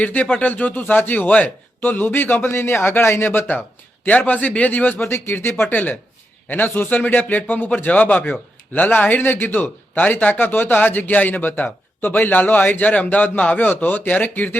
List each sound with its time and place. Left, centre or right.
0.0 s speech: left
4.3 s speech: left
5.0 s speech: left
5.6 s a man's voice: left